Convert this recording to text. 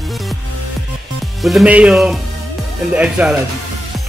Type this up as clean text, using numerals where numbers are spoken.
With the mayo and the egg salad.